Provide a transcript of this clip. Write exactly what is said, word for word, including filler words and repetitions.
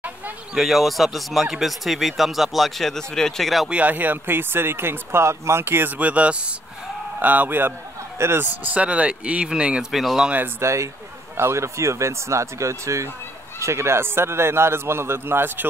Yo, yo, what's up? This is Monkey Biz T V. Thumbs up, like, share this video. Check it out. We are here in Peace City, Kings Park. Monkey is with us. Uh, we are. It is Saturday evening. It's been a long ass day. Uh, we got a few events tonight to go to. Check it out. Saturday night is one of the nice chill.